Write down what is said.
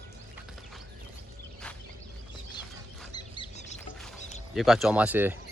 એકવાર ચોમાસે.